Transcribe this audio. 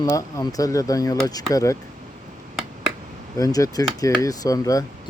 Antalya'dan yola çıkarak önce Türkiye'yi sonra